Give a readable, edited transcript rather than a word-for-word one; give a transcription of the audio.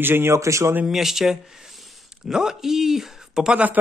Bliżej nieokreślonym mieście. No i popada w